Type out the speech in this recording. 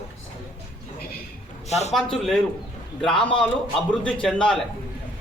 సర్పంచులు లేరు. గ్రామాలు అభివృద్ధి చెందాలి.